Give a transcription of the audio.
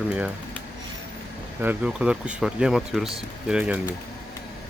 Mi ya? Yerde o kadar kuş var. Yem atıyoruz. Yere gelmiyor.